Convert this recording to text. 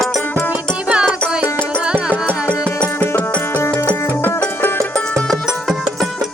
মন তুমি দিবা কয়জনারে।